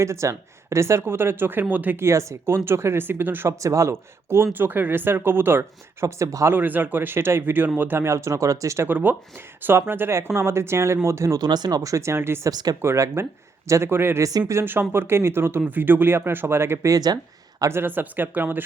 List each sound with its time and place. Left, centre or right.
0.0 s speech: right
2.0 s speech: right
3.5 s speech: right
6.5 s speech: right
8.9 s speech: right
11.3 s speech: right
11.8 s speech: right
12.5 s speech: right
12.8 s speech: right
14.2 s speech: right
14.5 s speech: right
16.9 s speech: right
17.7 s speech: right